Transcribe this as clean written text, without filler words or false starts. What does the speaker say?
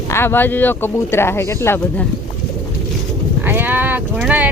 આ બાજુ જો કબૂતરા છે કેટલા બધા અહીંયા ઘણા.